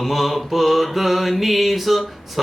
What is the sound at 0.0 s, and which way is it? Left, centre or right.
Mantra, centre.